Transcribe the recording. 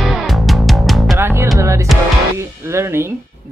Terakhir adalah Discovery Learning.